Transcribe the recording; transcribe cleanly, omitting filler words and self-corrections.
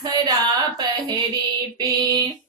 खड़ा पहरे पे।